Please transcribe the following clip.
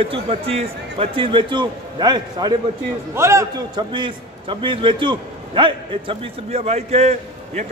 बेचू 25, 25 बेचू, जाए 25.5 बेचू, 26, 26 बेचू, जाए ये 26 रुपया भाई के। ये।